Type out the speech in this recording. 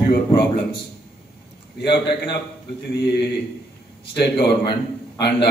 Your problems. We have taken up with the state government and